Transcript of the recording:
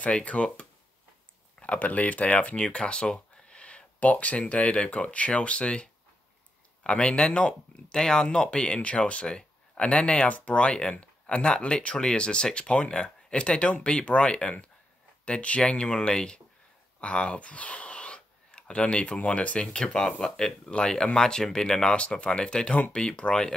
FA Cup, I believe they have Newcastle. Boxing Day, they've got Chelsea. I mean, they are not beating Chelsea. And then they have Brighton. And that literally is a six-pointer. If they don't beat Brighton, they're genuinely... I don't even want to think about it. Like, imagine being an Arsenal fan. If they don't beat Brighton,